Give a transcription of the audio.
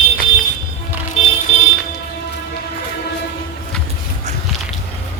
(no speech)